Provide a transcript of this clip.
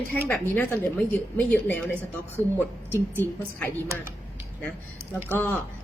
แท่งแบบนี้น่าจะเหลือไม่เยอะไม่เยอะแล้วในสต็อกคือหมดจริงๆเพราะขายดีมาก นะ แล้วก็